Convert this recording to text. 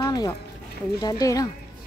Nó rồi rồi đã đây đó.